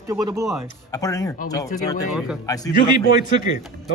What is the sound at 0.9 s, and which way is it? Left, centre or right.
Speech, centre.